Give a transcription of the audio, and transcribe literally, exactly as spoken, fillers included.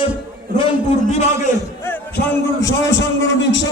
রংপুর বিভাগের সহ সাংগঠনিক।